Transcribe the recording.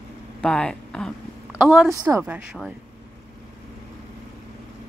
Buy a lot of stuff actually.